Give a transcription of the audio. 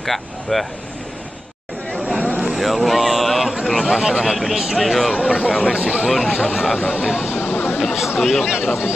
Ka'bah. Ya Allah, kula pasrahaken sedaya perkawisipun jamaah rutin dan sedaya putra-putri.